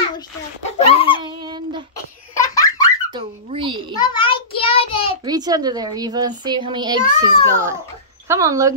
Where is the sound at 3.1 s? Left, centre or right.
Centre.